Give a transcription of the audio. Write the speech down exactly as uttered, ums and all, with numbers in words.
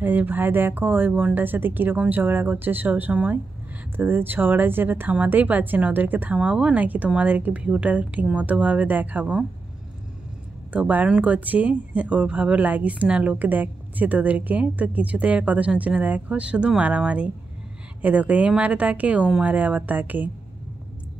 এই ভাই দেখো ওই বোনটার সাথে কীরকম ঝগড়া করছে সব সময়। তোদের ঝগড়া যেটা থামাতেই পারছে না, ওদেরকে থামাবো নাকি তোমাদেরকে ভিউটা ঠিক মতোভাবে দেখাবো? তো বারণ করছি ওরভাবে লাগিস না, লোকে দেখছে তোদেরকে, তো কিছুতেই আর কথা শুনছে না। দেখো শুধু মারামারি, এ দেখো এ মারে তাকে, ও মারে আবার তাকে।